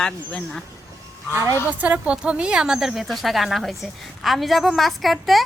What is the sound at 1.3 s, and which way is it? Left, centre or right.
Speech, right.